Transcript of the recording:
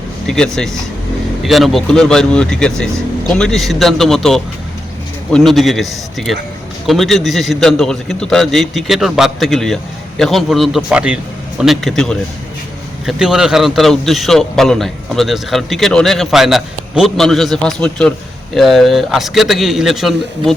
Ticket চাইছে, এখানে বকুলের বাইরে টিকিট চাইছে। কমিটির সিদ্ধান্ত মতো অন্যদিকে গেছে টিকিট। কমিটি দিছে, সিদ্ধান্ত করছে, কিন্তু তারা যেই টিকিটের বাদ থেকে লইয়া এখন পর্যন্ত পার্টির অনেক ক্ষতি করে। ক্ষতি করার কারণ তারা উদ্দেশ্য ভালো নাই আমরা দেখছি, কারণ টিকিট অনেকে পায় না, বহুত মানুষ আছে 5 বছর আজকে থেকে ইলেকশন।